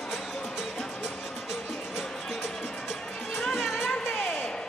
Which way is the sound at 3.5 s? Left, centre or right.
Centre.